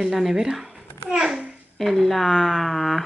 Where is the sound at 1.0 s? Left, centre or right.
Centre.